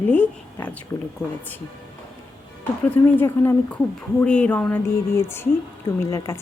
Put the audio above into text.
কাজগুলো করেছি। তো প্রথমেই যখন আমি খুব ভোরে রওনা দিয়ে দিয়েছি কুমিল্লার কাছে।